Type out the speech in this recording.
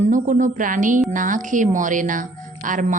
অন্য কোনো প্রাণী না খেয়ে মরে না। আর।